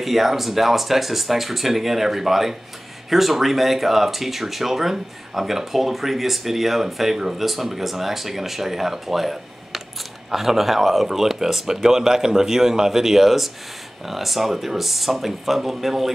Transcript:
Mickey Adams in Dallas, Texas. Thanks for tuning in, everybody. Here's a remake of Teach Your Children. I'm going to pull the previous video in favor of this one because I'm actually going to show you how to play it. I don't know how I overlooked this, but going back and reviewing my videos, I saw that there was something fundamentally